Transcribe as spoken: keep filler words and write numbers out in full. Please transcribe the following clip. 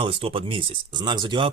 Листопад місяць. Знак зодіаку.